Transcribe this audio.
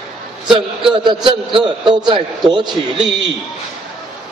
整个的政客都在夺取利益。